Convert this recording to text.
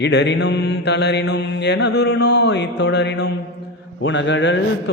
இடரினும் தளரினும் எனதொரு நோய் தொடரினும் உனகழல்.